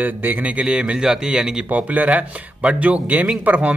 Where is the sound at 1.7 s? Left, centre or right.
Right.